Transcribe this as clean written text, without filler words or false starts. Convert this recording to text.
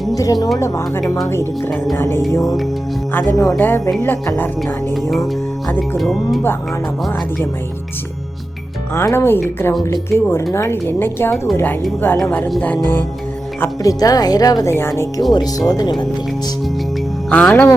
இந்திரனோட வாகனமாக இருக்கிறதுனாலேயும் அதனோட வெள்ளை கலர்னாலேயும் அதுக்கு ரொம்ப ஆணவம் அதிகமாயிடுச்சு. ஆணவம் இருக்கிறவங்களுக்கு ஒரு நாள் என்னைக்காவது ஒரு அழிவு காலம் வருந்தானே. அப்படித்தான் ஐராவத யானைக்கு ஒரு சோதனை வந்துடுச்சு. ஆணவம்.